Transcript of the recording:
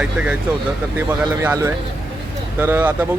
साहित्य घ्यायचं होतं, तर ते बघायला मी आलो आहे. तर आता बघू.